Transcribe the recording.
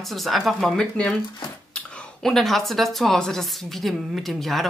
Kannst du das einfach mal mitnehmen und dann hast du das zu Hause. Das ist wie mit dem Jade.